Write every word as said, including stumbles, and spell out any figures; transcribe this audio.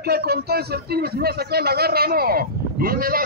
Que acontece el Tigre, si va a sacar la garra o no. Viene la